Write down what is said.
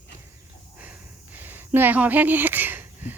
เหนื่อยหอบแฮกๆ